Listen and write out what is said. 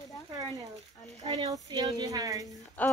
Colonel CLG Harris.